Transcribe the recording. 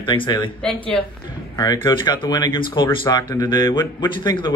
Thanks, Haley. Thank you. All right, Coach got the win against Culver Stockton today. What'd you think of the